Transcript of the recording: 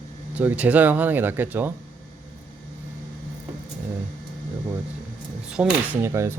저기 재사용하는 게 낫겠죠. 예, 그리고 솜이 있으니까.